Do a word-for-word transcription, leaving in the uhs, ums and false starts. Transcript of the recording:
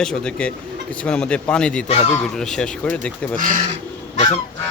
ওদেরকে কিছুক্ষণের মধ্যে পানি দিতে হবে। ভিডিওটা শেষ করে দেখতে পাচ্ছেন, দেখেন।